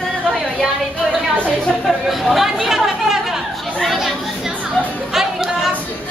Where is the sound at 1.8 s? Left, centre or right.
Centre.